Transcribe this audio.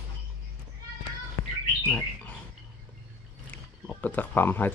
Đấy. Một cái tác phẩm.